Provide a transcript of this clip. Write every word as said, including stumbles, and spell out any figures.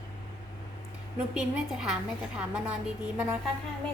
หนูปินแม่จะถามแม่จะถามมานอนดีๆ มานอนข้างๆแม่